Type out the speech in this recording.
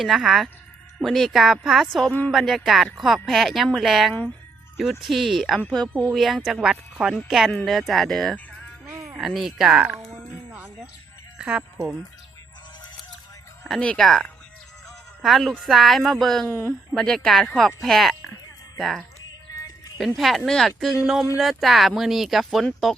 นะคะ มื้อนี้กาพาชมบรรยากาศคอกแพะยามมื้อแลงอยู่ที่อำเภอภูเวียงจังหวัดขอนแก่นเด้อจ้าเด้อ แม่ อันนี้ก็ มองมันมีหนอนด้วย ครับผม อันนี้ก็พาลูกซ้ายมาเบิงบรรยากาศคอกแพะจ้ะเป็นแพะเนื้อกึ่งนมเด้อจ้ามื้อนี้ก็ฝนตก